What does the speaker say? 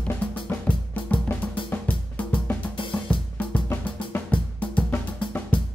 (no speech)